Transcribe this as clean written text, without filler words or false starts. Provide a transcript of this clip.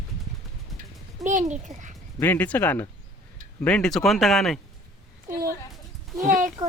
भेंडीचं. भेंडीचं गाणं. भेंडीचं कोणतं गाणं आहे? ये.